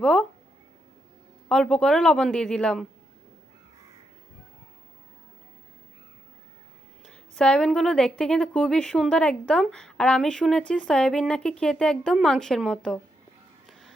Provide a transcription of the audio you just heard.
অল্প করে লবণ দিয়ে দিলাম। সয়াবিনগুলো দেখতে কিন্তু খুবই সুন্দর একদম। আর আমি শুনেছি সয়াবিন নাকি খেতে একদম মাংসের মতো।